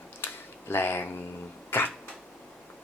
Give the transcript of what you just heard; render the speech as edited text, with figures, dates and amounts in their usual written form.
แรงกัด